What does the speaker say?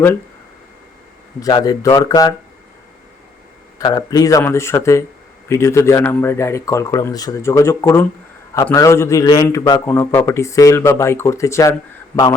যাদের দরকার তারা প্লিজ আমাদের সাথে ভিডিওতে দেওয়া নাম্বারে ডাইরেক্ট কল করে আমাদের সাথে যোগাযোগ করুন। আপনারাও যদি রেন্ট বা কোনো প্রপার্টি সেল বা বাই করতে চান বা।